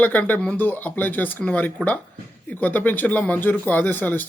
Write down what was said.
కంటే ముందు అప్లై చేసుకున్న వారికి కూడా ఈ కొత్త పెన్షన్ల మంజూరుకు ఆదేశాలు.